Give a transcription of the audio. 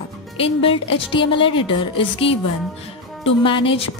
Inbuilt HTML editor is given to manage